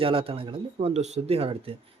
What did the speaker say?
ಜಾಲತಾಣಗಳಲ್ಲಿ ಒಂದು ಸುದ್ದಿ ಹರಡ್ತಿದೆ.